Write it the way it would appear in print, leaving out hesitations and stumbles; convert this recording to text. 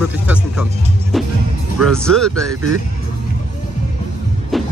Möglich testen kannst. Brazil, baby!